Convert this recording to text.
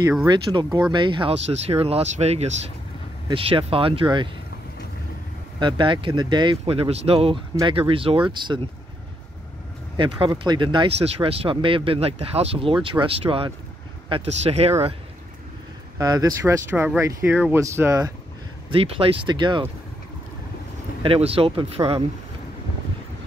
The original gourmet houses here in Las Vegas is Chef Andre. Back in the day when there was no mega resorts, and probably the nicest restaurant may have been like the House of Lords restaurant at the Sahara. This restaurant right here was the place to go, and it was open from